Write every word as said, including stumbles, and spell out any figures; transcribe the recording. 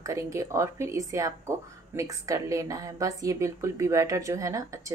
करेंगे और फिर इसे आपको मिक्स कर लेना है। बस ये बिल्कुल भी बैटर जो है ना अच्छे।